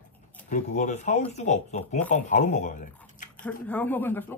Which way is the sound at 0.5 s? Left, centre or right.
Centre.